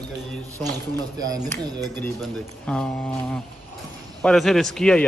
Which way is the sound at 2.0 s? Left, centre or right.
Centre.